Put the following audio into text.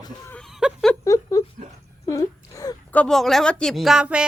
ก็บอกแล้วว่าจิบกาแฟ